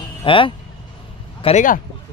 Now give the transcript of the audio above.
है करेगा?